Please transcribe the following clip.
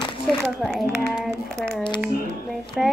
Typical egg from my friend.